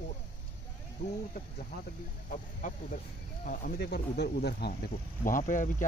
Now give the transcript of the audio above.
दूर तक जहाँ तक भी अब उधर, हाँ, अमित एक बार उधर उधर, हाँ देखो वहाँ पे अभी क्या।